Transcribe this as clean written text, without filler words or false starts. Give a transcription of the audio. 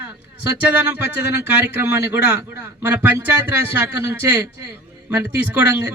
స్వచ్ఛదనం పచ్చదనం కార్యక్రమాన్ని కూడా మన పంచాయతీరాజ్ శాఖ నుంచే మన తీసుకోవడం.